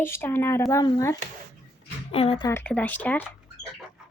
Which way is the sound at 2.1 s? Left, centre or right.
Left.